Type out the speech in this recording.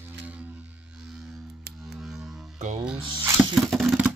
Go shoot.